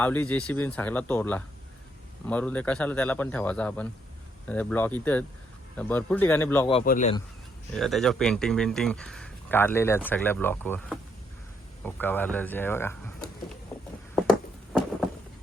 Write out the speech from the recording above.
लावली जेसीबी, सगळा तोडला. मरून दे, कशाला त्याला पण ठेवायचा आपण. ब्लॉक इथं भरपूर ठिकाणी ब्लॉक वापरले ना. त्याच्यावर पेंटिंग बिंटिंग काढलेले आहेत सगळ्या ब्लॉकवर. हुक्का पार्लरचे आहे बघा.